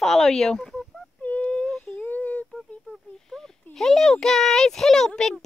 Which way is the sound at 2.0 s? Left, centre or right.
Left.